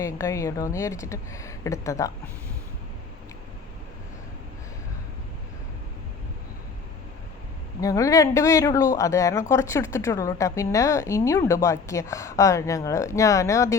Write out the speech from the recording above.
വേഗം കഴിയുമല്ലോ എന്ന് വിചാരിച്ചിട്ട് എടുത്തതാണ്. ഞങ്ങൾ രണ്ടുപേരുള്ളൂ, അത് കാരണം കുറച്ചെടുത്തിട്ടുള്ളൂ കേട്ടോ. പിന്നെ ഇനിയുണ്ട് ബാക്കി. ഞാൻ അധികം.